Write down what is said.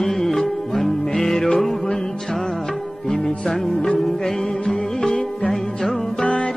मन मेरो हुन्छ तिमीसँगै गाई।